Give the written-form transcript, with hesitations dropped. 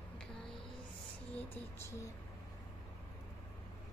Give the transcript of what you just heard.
Guys ये देखिए।